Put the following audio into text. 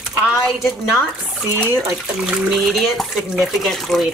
I did not see like immediate significant bleeding.